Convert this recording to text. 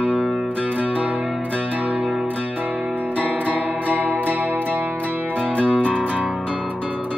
(no speech)